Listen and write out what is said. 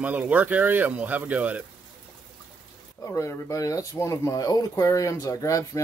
My little work area, and we'll have a go at it. All right, everybody, that's one of my old aquariums I grabbed from